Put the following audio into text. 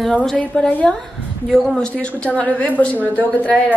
Nos vamos a ir para allá. Yo, como estoy escuchando al bebé, pues si me lo tengo que traer.